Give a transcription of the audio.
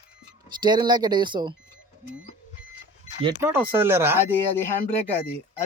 Steering లాగా ఎట్ట చేస్తావు? ఎట్నోటి వస్తుంది లేరా. అది హ్యాండ్ బ్రేక్ అది.